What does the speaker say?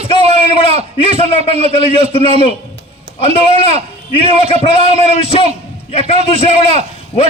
చేసుకోవాలని కూడా ఈ సందర్భంగా తెలియజేస్తున్నాము. అందువలన ఇది ఒక ప్రధానమైన విషయం. ఎక్కడ చూసినా కూడా.